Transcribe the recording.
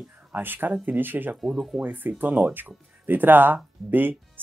As características de acordo com o efeito anódico. Letra A, B,